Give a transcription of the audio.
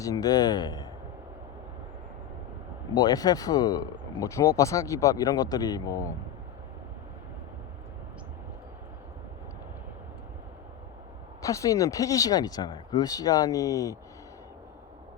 인데 뭐 FF, 뭐 주먹밥, 삼각김밥 이런 것들이 뭐 팔 수 있는 폐기 시간 있잖아요. 그 시간이.